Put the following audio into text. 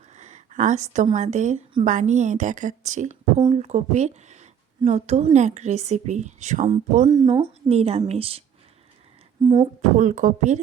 আজ তোমাদের বানিয়ে দেখাচ্ছি ফুলকপির নতুন এক রেসিপি, সম্পূর্ণ নিরামিষ মুগ ফুলকপির।